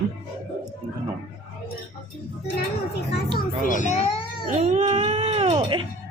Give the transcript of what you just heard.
กินขนม ดูน้ำหนูสิคะส่งสีเลย ว้าวเอ๊ะ